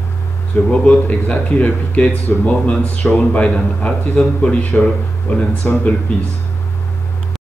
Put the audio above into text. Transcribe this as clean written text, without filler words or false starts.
The robot exactly replicates the movements shown by an artisan polisher on a sample piece.